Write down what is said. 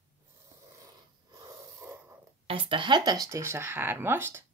Ezt a hetest és a hármast.